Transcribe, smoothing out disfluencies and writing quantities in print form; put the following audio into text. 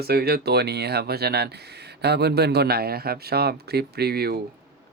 ซื้อเจ้าตัวนี้ครับ เพราะฉะนั้นถ้าเพื่อนๆคนไหนนะครับ ชอบคลิปรีวิว